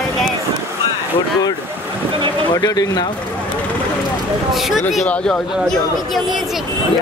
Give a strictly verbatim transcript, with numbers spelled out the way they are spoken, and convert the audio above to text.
Good, good. What you doing now? चलो चलो, आ जाओ, इधर आ जाओ। New video music.